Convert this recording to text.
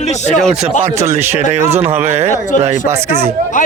এটা হচ্ছে 4500, এটা ওজন হবে প্রায় 5 কেজি।